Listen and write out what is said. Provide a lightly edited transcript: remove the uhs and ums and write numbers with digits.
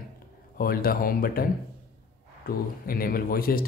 Hold the home button to enable voice.